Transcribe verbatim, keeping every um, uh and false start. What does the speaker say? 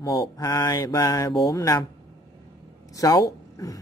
một, hai, ba, bốn, năm, sáu.